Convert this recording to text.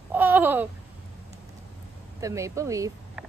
Oh, the maple leaf.